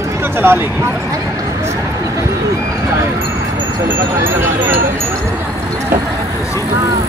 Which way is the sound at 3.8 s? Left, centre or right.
Right.